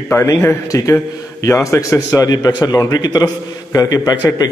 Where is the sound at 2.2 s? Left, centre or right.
Left.